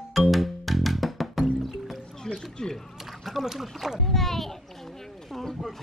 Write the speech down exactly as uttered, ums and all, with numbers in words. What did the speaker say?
지우야 춥지? 잠깐만 좀 쉬었다가.